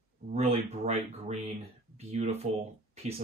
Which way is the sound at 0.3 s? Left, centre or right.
Right.